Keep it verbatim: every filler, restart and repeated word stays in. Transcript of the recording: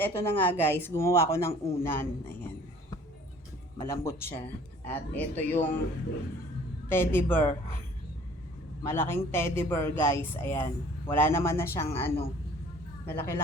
Ito na nga guys, gumawa ko ng unan. Ayan. Malambot siya. At ito yung teddy bear. Malaking teddy bear guys. Ayan. Wala naman na siyang ano. Malaki lang.